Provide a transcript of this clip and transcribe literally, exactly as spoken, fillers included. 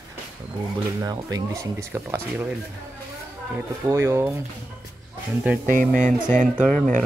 Mabubulol na ako, pa English-English ka pa kasi, Roel. Ito po yung entertainment center. Meron.